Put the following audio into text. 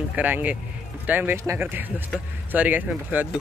कराएंगे। Time waste ना करते हैं दोस्तों, सॉरी गाइस मैं बहुत।